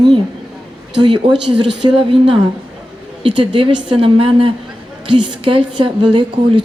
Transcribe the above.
Твої очі зросила війна, і ти дивишся на мене крізь скельця великого людського.